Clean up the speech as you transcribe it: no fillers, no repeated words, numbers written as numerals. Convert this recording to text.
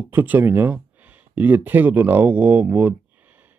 터치하면요, 이게 태그도 나오고 뭐.